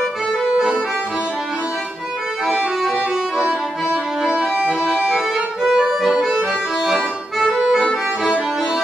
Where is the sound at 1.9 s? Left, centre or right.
Centre.